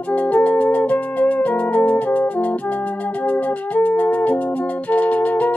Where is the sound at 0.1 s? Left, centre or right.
Left.